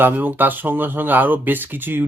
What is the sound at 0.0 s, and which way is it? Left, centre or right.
Speech, right.